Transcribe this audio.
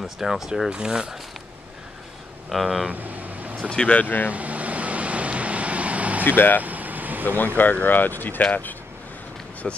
This downstairs unit. It's a 2-bedroom, 2-bath, with a 1-car garage, detached. So it's